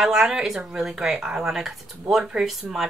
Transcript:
Eyeliner is a really great eyeliner because it's waterproof, smudge